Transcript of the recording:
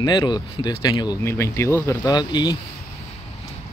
Enero de este año 2022, ¿verdad? Y